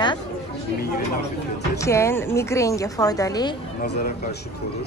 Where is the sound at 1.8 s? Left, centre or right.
Centre.